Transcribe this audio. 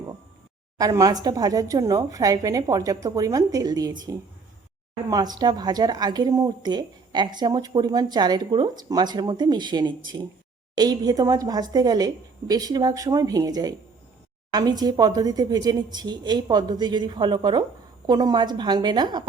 আর মাছটা ভাজার জন্য ফ্রাই প্যানে পর্যাপ্ত পরিমাণ তেল দিয়েছি। আর মাছটা ভাজার আগের মুহূর্তে 1 চামচ পরিমাণ চালের গুঁড়ো মাছের মধ্যে মিশিয়ে নিচ্ছি। এই ভেতো মাছ ভাজতে গেলে বেশিরভাগ সময় ভেঙে যায়। আমি যে পদ্ধতিতে ভেজে নিচ্ছি এই পদ্ধতি যদি ফলো করো কোনো মাছ ভাঙবে না।